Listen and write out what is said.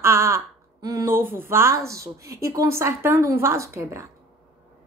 a um novo vaso e consertando um vaso quebrado.